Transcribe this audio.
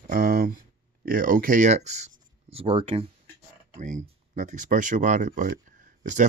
Yeah, OKX is working. I mean, nothing special about it, but it's definitely.